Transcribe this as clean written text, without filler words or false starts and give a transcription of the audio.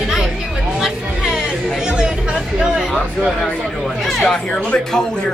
And I am here with Mushroomhead. Alien, how's it going? I'm good. How are you doing? Just got here. A little bit cold here.